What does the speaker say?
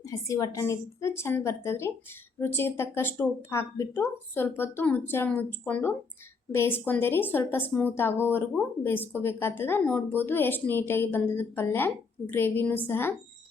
ಹಸಿ ಬಟಾಣಿ ಇರ್ತದೆ, ಚಂದ ಬರ್ತದೆ ರೀ. ರುಚಿಗೆ ತಕ್ಕಷ್ಟು ಉಪ್ಪು ಹಾಕಿಬಿಟ್ಟು ಸ್ವಲ್ಪ ಹೊತ್ತು ಮುಚ್ಕೊಂಡು ಬೇಯಿಸ್ಕೊಂಡೆ ರೀ. ಸ್ವಲ್ಪ ಸ್ಮೂತ್ ಆಗೋವರೆಗೂ ಬೇಯಿಸ್ಕೋಬೇಕಾಗ್ತದೆ. ನೋಡ್ಬೋದು ಎಷ್ಟು ನೀಟಾಗಿ ಬಂದದ ಪಲ್ಯ, ಗ್ರೇವಿನೂ ಸಹ.